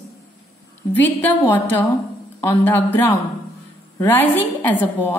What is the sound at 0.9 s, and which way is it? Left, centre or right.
A woman's voice, centre.